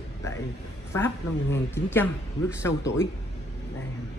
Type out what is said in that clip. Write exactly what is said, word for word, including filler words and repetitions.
Tại Pháp năm một nghìn chín trăm, rất sâu tuổi. Đây.